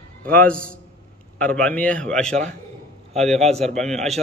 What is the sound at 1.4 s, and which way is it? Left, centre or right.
A man's voice, centre.